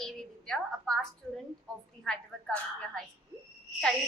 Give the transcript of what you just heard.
Divya, a past student of the Hyderabad Kakatiya High School, studying.